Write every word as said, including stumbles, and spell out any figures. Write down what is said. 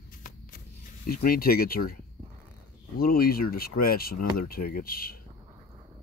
These green tickets are a little easier to scratch than other tickets.